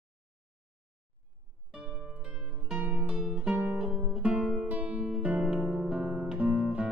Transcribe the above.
(no speech)